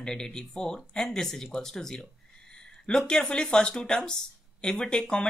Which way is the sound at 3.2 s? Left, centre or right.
Centre.